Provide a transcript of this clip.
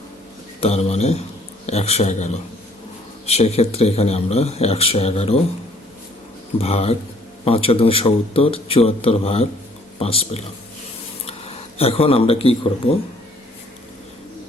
তার মানে 111। সেক্ষেত্রে এখানে আমরা 111 ভাগ 5 দুগুণ 70, 74 ভাগ 5 পেলাম। এখন আমরা কি করব?